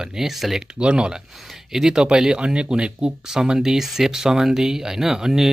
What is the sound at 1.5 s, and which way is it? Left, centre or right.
Speech, centre.